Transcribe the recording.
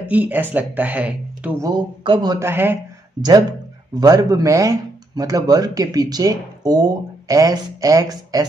ES लगता है। तो वो कब होता है? जब वर्ब में, मतलब वर्ब के पीछे O, S, X,